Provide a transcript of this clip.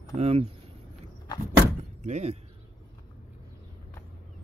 Yeah.